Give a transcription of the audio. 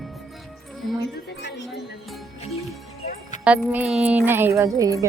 આદમી ને આવ્યા જોઈએ.